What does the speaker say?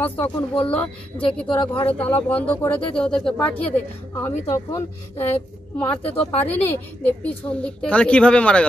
তখন বললো যে কি তোরা ঘরে তালা বন্ধ করে দে, দিয়ে ওদেরকে পাঠিয়ে দে। আমি তখন মারতে তো পারিনি, যে পিছন দিক থেকে। তাহলে কিভাবে মারা গেল?